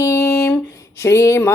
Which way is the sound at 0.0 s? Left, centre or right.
Left.